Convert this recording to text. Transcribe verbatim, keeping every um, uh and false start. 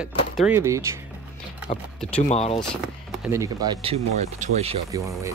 Three of each, up the two models, and then you can buy two more at the toy show if you want to wait.